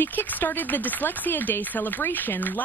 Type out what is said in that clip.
She kickstarted the Dyslexia Day celebration.